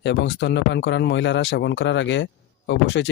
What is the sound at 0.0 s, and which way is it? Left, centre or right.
Speech, left.